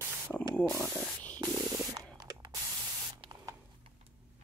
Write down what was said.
Some water here.